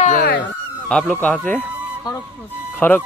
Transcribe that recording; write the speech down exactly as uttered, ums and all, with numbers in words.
आप लोग कहाँ से? खड़गपुर।